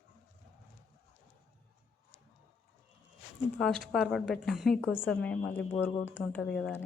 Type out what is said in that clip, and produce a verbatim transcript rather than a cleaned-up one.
Fast forward పెట్టినా మీకోసమే, మళ్ళీ బోర్ కొడుతుంటుంది కదా అని.